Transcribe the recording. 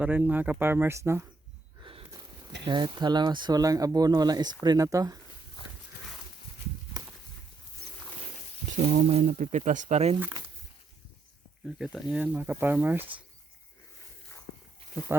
Pa rin mga ka-farmers, no? Kahit halos walang abono, walang spray na to. So may napipitas pa rin. Nakita niyo yan mga ka-farmers. So,